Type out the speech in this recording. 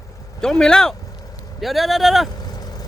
จมอีกแล้ว เดี๋ยวเดี๋ยวเดี๋ยวเดี๋ยว